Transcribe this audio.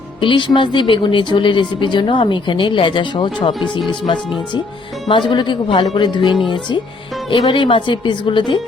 ইলিশ মাছ দিয়ে বেগুনের ঝোলের রেসিপির জন্য আমি এখানে লেজা সহ 6 পিস ইলিশ মাছ নিয়েছি। মাছগুলোকে খুব ভালো করে ধুয়ে নিয়েছি। এবারে এই মাছের পিসগুলো দিয়ে